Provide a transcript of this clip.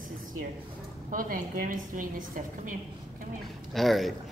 Is here. Hold on, Grandma's doing this stuff. Come here. Come here. All right.